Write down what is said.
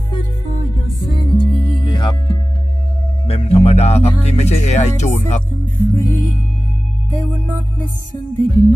For your sanity. นี่ครับ เมมธรรมดาครับที่ไม่ใช่ AI จูนครับ They would not listen, they did.